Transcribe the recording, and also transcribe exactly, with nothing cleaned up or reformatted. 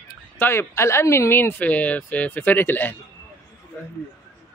طيب قلقان من مين في في في فرقه الأهلي؟ الأهلي.